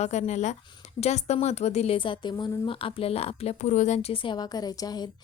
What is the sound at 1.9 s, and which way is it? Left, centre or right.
Speech, left.